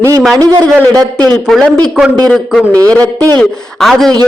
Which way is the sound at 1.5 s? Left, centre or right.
Centre.